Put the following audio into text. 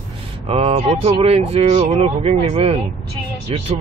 모터브레인즈 오늘 고객님은 유튜브.